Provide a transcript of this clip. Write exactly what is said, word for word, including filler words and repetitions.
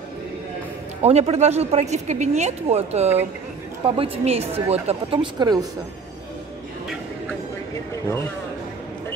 Он мне предложил пройти в кабинет, вот, побыть вместе, вот, а потом скрылся. No.